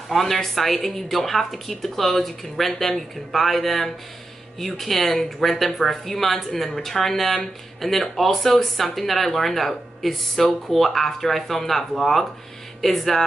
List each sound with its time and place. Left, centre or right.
0.1 s speech: centre